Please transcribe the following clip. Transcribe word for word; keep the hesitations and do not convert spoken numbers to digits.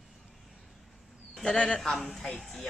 จะไปทำไข่เจียว